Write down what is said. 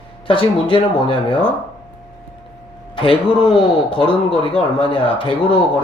자, 지금 문제는 뭐냐면 100으로 걸은 거리가 얼마냐? 100으로 걸은